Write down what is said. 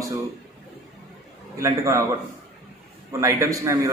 ఇలాంటి కొన్ని ఐటమ్స్ మేము.